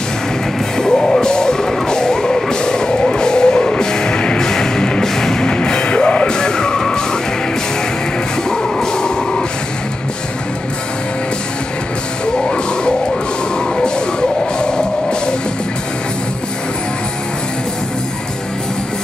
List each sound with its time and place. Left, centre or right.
0.7 s music: centre
8.5 s music: centre
13.7 s music: left